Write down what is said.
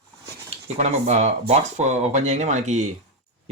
ఇక్కడ box open చేయగానే మనకి.